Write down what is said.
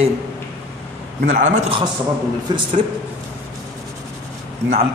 من العلامات الخاصة برضو لل first rib ان على.